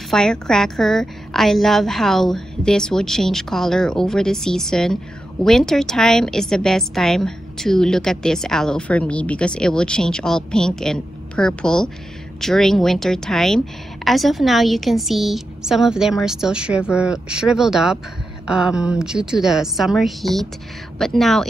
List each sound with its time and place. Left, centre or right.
0.1 s a woman's voice: centre